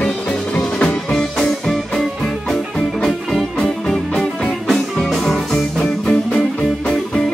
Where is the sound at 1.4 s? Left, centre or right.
Centre.